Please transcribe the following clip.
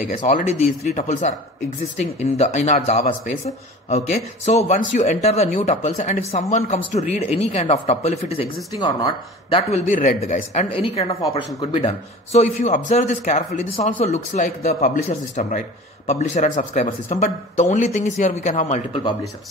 Guys, already these three tuples are existing in our JavaSpace. Okay, so once you enter the new tuples, and if someone comes to read any kind of tuple, if it is existing or not, that will be read, guys, and any kind of operation could be done. So if you observe this carefully, this also looks like the publisher system, right? Publisher and subscriber system, but the only thing is here we can have multiple publishers.